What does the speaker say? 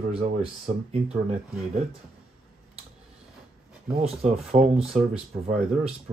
There is always some internet needed. Most phone service providers